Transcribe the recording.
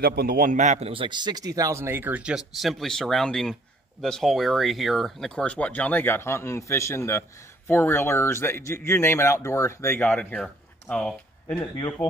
Up on the one map, and it was like 60,000 acres just simply surrounding this whole area here. And of course, what, John, they got hunting, fishing, the four-wheelers, you name it, outdoor, they got it here. Oh, isn't it beautiful?